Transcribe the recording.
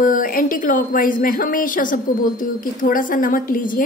Anti clockwise मैं हमेशा सबको बोलती हूँ कि थोड़ा सा नमक लीजिए।